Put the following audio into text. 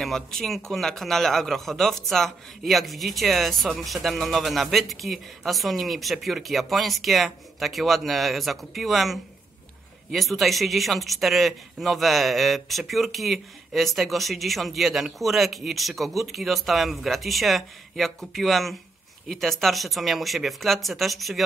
Odcinku na kanale Agrohodowca. I jak widzicie, są przede mną nowe nabytki, a są nimi przepiórki japońskie. Takie ładne zakupiłem. Jest tutaj 64 nowe przepiórki, z tego 61 kurek i 3 kogutki dostałem w gratisie, jak kupiłem. I te starsze, co miałem u siebie w klatce, też przywiozłem.